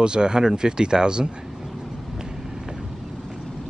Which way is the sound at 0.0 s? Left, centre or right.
Right.